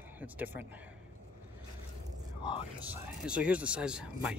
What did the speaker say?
It's different. Oh, look at this size. So here's the size of my